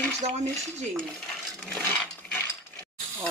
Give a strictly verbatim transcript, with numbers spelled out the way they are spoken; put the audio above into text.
A gente dá uma mexidinha.